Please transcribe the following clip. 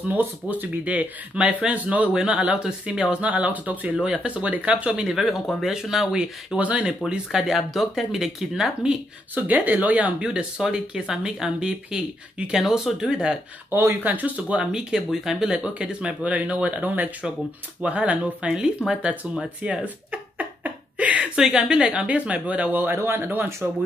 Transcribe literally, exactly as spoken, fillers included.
Not supposed to be there. My friends no were not allowed to see me. I was not allowed to talk to a lawyer. First of all, they captured me in a very unconventional way. It was not in a police car. They abducted me. They kidnapped me. So get a lawyer and build a solid case and make Ambe pay. You can also do that. Or you can choose to go amicable. You can be like, okay, this is my brother. You know what? I don't like trouble. Wahala no fine. Leave matter to Matthias. So you can be like, Ambe is my brother. Well, I don't want, I don't want trouble.